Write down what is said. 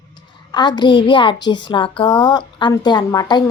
ఆ gravy add చేసినాక అంతే అనమాట.